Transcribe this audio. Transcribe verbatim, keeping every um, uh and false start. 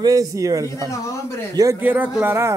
Vez sí, ¿verdad? Yo quiero aclarar.